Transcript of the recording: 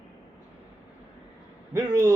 Miru.